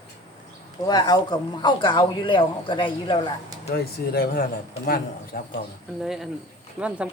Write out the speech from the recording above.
เพราะว่าเอากับเฮาก็เอาอยู่แล้วเฮาก็ได้อยู่แล้วล่ะ ได้ซื้อได้เพราะอะไรประมาณเอา39นะ อันเลยอันวันสำ